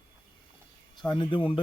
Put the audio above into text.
സാന്നിധ്യമുണ്ട്.